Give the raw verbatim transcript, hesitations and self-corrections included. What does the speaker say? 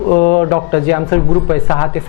Doctor जे आमचं group आहे सहा ते.